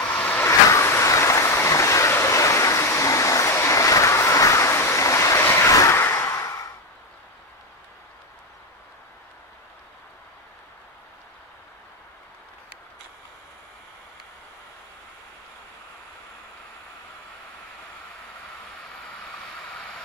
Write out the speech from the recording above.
(no speech)